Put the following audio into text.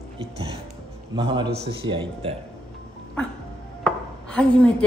行ったよ。回る寿司屋行ったよ。あ、初めて。